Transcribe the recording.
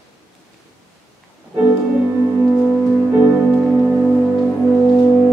(no speech)